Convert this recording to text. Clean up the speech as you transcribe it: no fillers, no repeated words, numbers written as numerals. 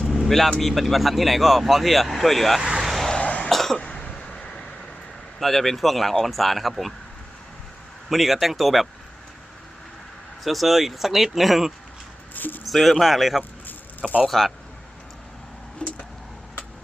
เวลามีปฏิบัติธรรมที่ไหนก็พร้อมที่จะช่วยเหลือ น่าจะเป็นช่วงหลังออกพรรษานะครับผม มื้อนี้ก็แต่งตัวแบบ เซอร์ๆอีกสักนิดนึง เซอร์มากเลยครับ กระเป๋าขาด